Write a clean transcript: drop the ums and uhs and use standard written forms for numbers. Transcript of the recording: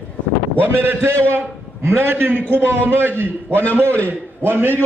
Wameletewa mradi mkubwa wa maji wa Namole wa milioni.